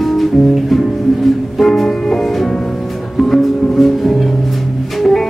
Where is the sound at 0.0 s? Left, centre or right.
Centre.